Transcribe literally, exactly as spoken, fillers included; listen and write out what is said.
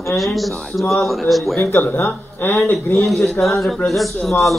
And small wrinkled, हाँ, and green چھِ أسۍ کران represent small.